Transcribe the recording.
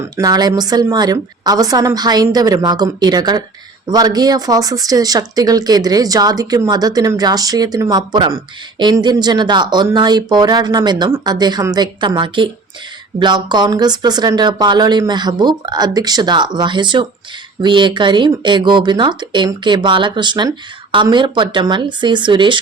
നാളെ മുസൽമാരും അവസാനം ഹൈന്ദവരുമാകും ഇരകൾ. വർഗീയ ഫാസിസ്റ്റ് ശക്തികൾക്കെതിരെ ജാതിക്കും മതത്തിനും രാഷ്ട്രീയത്തിനും അപ്പുറം ഇന്ത്യൻ ജനത ഒന്നായി പോരാടണമെന്നും അദ്ദേഹം വ്യക്തമാക്കി. ബ്ലോക്ക് കോൺഗ്രസ് പ്രസിഡന്റ് പാലോളി മെഹബൂബ് അധ്യക്ഷത വഹിച്ചു. VA Kareem, A Gopinath, MK Balakrishnan, Ameer Pottammal, C Suresh.